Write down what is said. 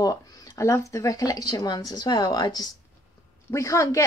I love the Recollection ones as well. We can't get